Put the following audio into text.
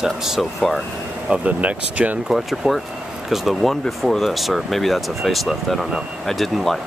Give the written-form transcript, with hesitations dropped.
So far of the next gen Quattroporte, because the one before this, or maybe that's a facelift, I don't know, I didn't like.